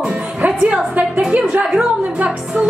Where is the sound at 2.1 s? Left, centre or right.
Right.